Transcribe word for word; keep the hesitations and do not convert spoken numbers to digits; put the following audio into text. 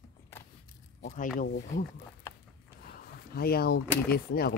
おはよう。早起きですね。あ、ご